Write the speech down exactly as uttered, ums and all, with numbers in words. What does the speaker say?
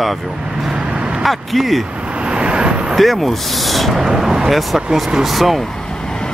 Aqui temos essa construção.